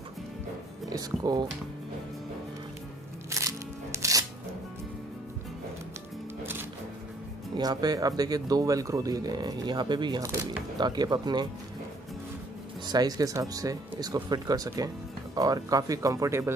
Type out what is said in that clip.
इसको यहाँ पे आप देखिए दो वेलक्रो दिए गए हैं, यहाँ पे भी यहाँ पे भी, ताकि आप अपने साइज़ के हिसाब से इसको फिट कर सकें और काफ़ी कंफर्टेबल।